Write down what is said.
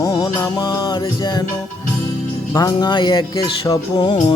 আমার যেন ভাঙা এক স্বপন।